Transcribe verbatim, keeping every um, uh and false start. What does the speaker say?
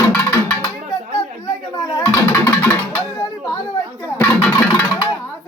நீ பெத்த பிள்ளைங்க மேல ஒரு வேலி பாத வைக்க. ஆசை.